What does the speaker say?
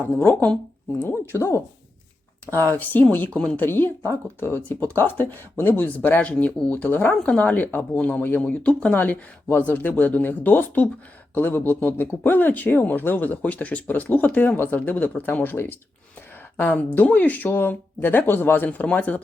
Гарним роком. Ну, чудово. Всі мої коментарі, так, от ці подкасти, вони будуть збережені у телеграм-каналі або на моєму ютуб-каналі. У вас завжди буде до них доступ, коли ви блокнот не купили, чи, можливо, ви захочете щось переслухати, у вас завжди буде про це можливість. Думаю, що для декого з вас інформація.